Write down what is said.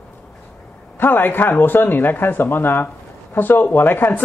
他来看，我说你来看什么呢？他说我来看。